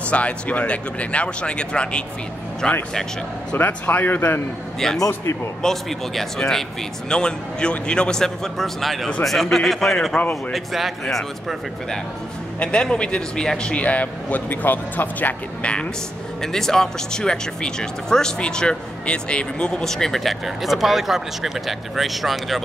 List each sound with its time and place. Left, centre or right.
0.1 s a man's voice: left
3.5 s a man's voice: left
4.7 s speech: centre
5.0 s a man's voice: left
5.6 s speech: centre
12.5 s a man's voice: centre
16.5 s speech: centre